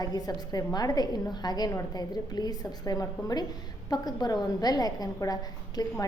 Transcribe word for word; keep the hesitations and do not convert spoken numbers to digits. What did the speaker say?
ಆಗಿ ಸಬ್ಸ್ಕ್ರೈಬ್ ಮಾಡದೆ ಇನ್ನು ಹಾಗೆ ನೋಡ್ತಾ ಇದ್ರಿ, ಪ್ಲೀಸ್ ಸಬ್ಸ್ಕ್ರೈಬ್ ಮಾಡ್ಕೊಂಬಿಡಿ. ಪಕ್ಕಕ್ಕೆ ಬರೋ ಒಂದು ಬೆಲ್ ಐಕನ್ ಕೂಡ ಕ್ಲಿಕ್ ಮಾಡಿ.